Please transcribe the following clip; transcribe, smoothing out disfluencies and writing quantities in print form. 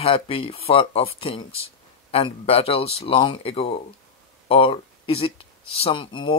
Happy far-off things and battles long ago, or is it some more?